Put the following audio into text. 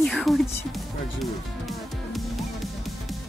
Не хочет. Как живешь?